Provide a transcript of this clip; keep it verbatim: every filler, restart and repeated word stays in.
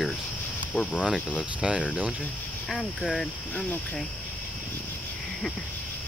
Poor Veronica looks tired, don't you? I'm good. I'm okay.